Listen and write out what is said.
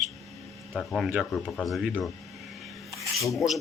Так, вам дякую поки за відео. Що може.